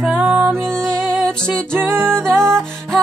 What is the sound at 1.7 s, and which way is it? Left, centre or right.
Music, right.